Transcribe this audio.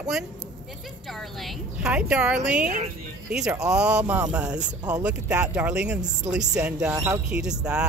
One. This is Darling. Hi, Darling. These are all mamas. Oh, look at that, Darling and Lucinda. How cute is that?